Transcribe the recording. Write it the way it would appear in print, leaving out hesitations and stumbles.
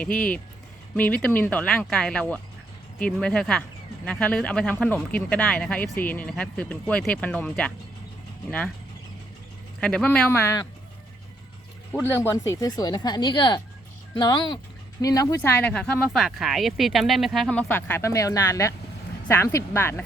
ที่ มีวิตามินต่อร่างกายเราอะ กินไปเถอะค่ะนะคะ หรือเอาไปทำขนมกินก็ได้นะคะ FC นี่นะคะ คือเป็นกล้วยเทพพนมจ้ะ นี่นะ ค่ะเดี๋ยวป้าแมวมา พูดเรื่องบอนสีสวยๆนะคะ อันนี้ก็ น้องมีน้องผู้ชายนะคะเข้ามาฝากขาย FC จำได้ไหมคะเข้ามาฝากขายป้าแมวนานแล้ว30 บาทนะคะ